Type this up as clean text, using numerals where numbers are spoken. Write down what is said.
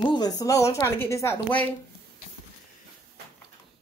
Moving slow. I'm trying to get this out the way.